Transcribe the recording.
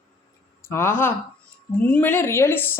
ஆஹா, உண்மையிலே ரியலி.